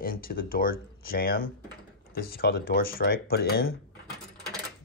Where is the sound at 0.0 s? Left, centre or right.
Left.